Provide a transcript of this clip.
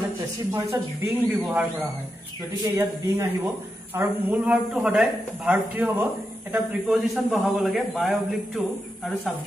Passive ভইচত being ব্যৱহাৰ কৰা হয়, গতিকে ইয়াত বিং আহিব আৰু মূল ভাৰ্বটো সদায় ভাৰ্ব 3 হ'ব। এটা প্ৰিপজিশ্যন বহাব লাগে, বাই অব্লিক টু আৰু ছাবজেক্ট।